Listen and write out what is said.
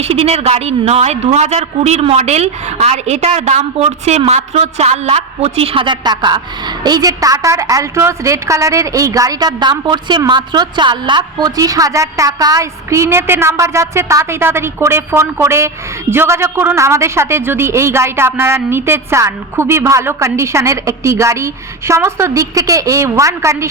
বেশি দিনের গাড়ি নয়, 2020-র মডেল, আর এটার দাম পড়ছে মাত্র 4,25,000 টাকা। এই যে টাটার অ্যালট্রোস রেড কালারের এই গাড়িটার দাম পড়ছে মাত্র 4,25,000 টাকা। স্ক্রিনেতে নাম্বার যাচ্ছে, তাড়াতাড়ি তাড়াতাড়ি করে ফোন করে যোগাযোগ করুন আমাদের সাথে যদি এই গাড়িটা আপনারা নিতে চান। খুবই ভালো কন্ডিশনের একটি গাড়ি, সমস্ত দিক থেকে A1 condition.